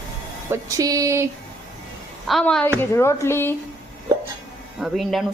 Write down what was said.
પછી આમાં આવી ગઈ છે રોટલી, આ ભીંડાનું.